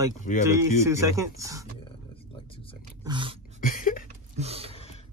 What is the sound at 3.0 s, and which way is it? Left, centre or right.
Dog, centre.